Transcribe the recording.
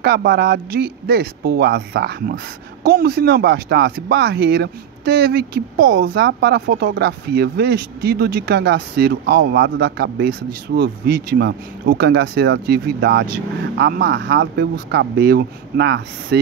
Acabará de despor as armas. Como se não bastasse, Barreira teve que posar para a fotografia vestido de cangaceiro ao lado da cabeça de sua vítima, o cangaceiro Atividade, amarrado pelos cabelos na